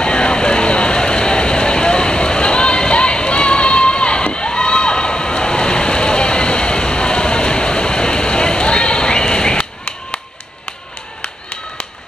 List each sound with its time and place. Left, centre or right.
0.0 s vehicle: left